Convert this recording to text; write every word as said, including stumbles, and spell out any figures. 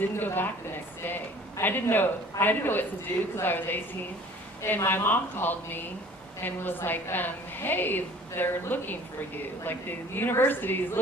Didn't go back the next day. I didn't know, I didn't know what to do because I was eighteen. And my mom called me and was like, um, hey, they're looking for you. Like the university is